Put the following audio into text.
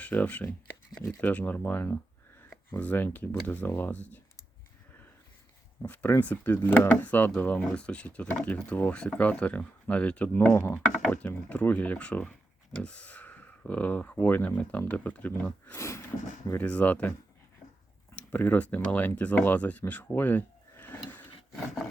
Дешевший і теж нормально, вузенький буде залазити. В принципі, для саду вам вистачить отаких двох секаторів, навіть одного, потім другий, якщо з хвойними, там, де потрібно вирізати прирости маленькі, залазить між хвоєю.